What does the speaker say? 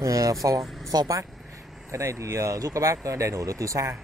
Four part. Cái này thì giúp các bác đề nổ được từ xa.